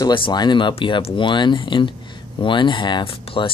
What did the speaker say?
So let's line them up. You have 1 and 1/2 plus